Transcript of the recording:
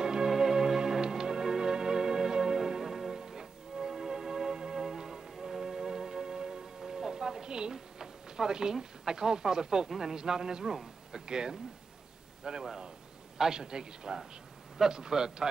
Oh, Father Keene. Father Keene, I called Father Fulton, and he's not in his room. Again? Very well. I shall take his class. That's the third time.